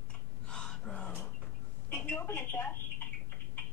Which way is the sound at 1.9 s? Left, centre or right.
Left.